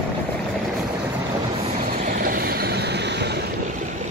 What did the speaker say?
(no speech)